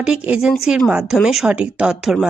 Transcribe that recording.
সঠিক এজেন্সির মাধ্যমে সঠিক তথ্যের।